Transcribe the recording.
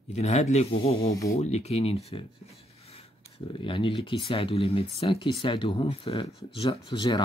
إذا هاد les gros robots اللي كاينين في يعني اللي كيساعدوا les médecins، كيساعدوهم في الجراحة.